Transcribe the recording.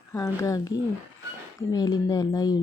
ಹಾಗಾಗಿ ಮೇಲಿಂದ ಎಲ್ಲ.